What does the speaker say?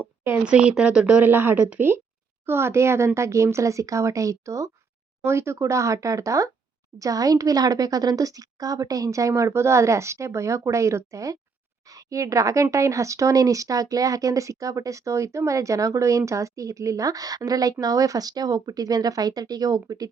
Dance ಈ ಥರ ದೊಡ್ಡವರೆಲ್ಲ ಆಡಿದ್ವಿ. ಅದೇ ಆದಂಥ ಗೇಮ್ಸ್ ಎಲ್ಲ ಸಿಕ್ಕಾಪಟ್ಟೆ ಇತ್ತು. ಮೋಹಿತು ಕೂಡ ಆಟ ಆಡ್ದ. ಜಾಯಿಂಟ್ ವೀಲ್ ಆಡಬೇಕಾದ್ರಂತೂ ಸಿಕ್ಕಾಪಟ್ಟೆ ಎಂಜಾಯ್ ಮಾಡ್ಬೋದು, ಆದರೆ ಅಷ್ಟೇ ಭಯ ಕೂಡ ಇರುತ್ತೆ. ಈ ಡ್ರ್ಯಾಗನ್ ಟ್ರೈನ್ ಅಷ್ಟೊಂದೇನು ಇಷ್ಟ ಆಗಲಿಲ್ಲ, ಯಾಕೆಂದರೆ ಸಿಕ್ಕಾಪಟ್ಟೆ ಸ್ಲೋ ಇತ್ತು ಮತ್ತು ಜನಗಳು ಏನು ಜಾಸ್ತಿ ಇರಲಿಲ್ಲ. ಅಂದರೆ ಲೈಕ್ ನಾವೇ ಫಸ್ಟೇ ಹೋಗ್ಬಿಟ್ಟಿದ್ವಿ, ಅಂದರೆ 5:30ಗೆ ಹೋಗ್ಬಿಟ್ಟಿದ್ವಿ.